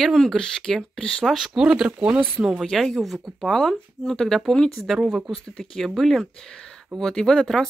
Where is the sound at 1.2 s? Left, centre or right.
Centre; by 2.2 s right.